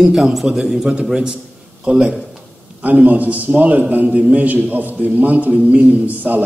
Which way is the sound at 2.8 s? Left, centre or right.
Right.